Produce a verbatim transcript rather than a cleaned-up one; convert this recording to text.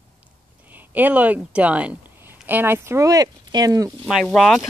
It looked done. And I threw it in my raw